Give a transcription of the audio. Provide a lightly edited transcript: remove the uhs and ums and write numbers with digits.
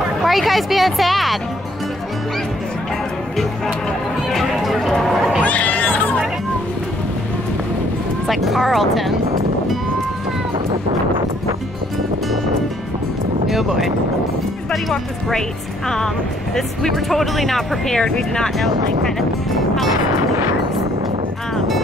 Why are you guys being sad? It's like Carlton. Oh boy. Buddy Walk was great. We were totally not prepared. We did not know like kind of how this works.